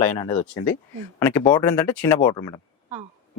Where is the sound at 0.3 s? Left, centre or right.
Centre.